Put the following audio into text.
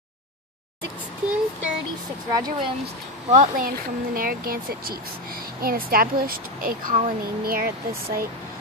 1636, Roger Williams bought land from the Narragansett chiefs and established a colony near the site.